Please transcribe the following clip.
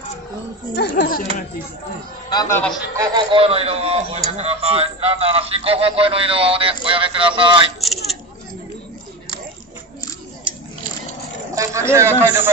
ランナーの進行方向への移動はおやめください。ランナーの進行方向への移動はおやめください。交通規制が解除さ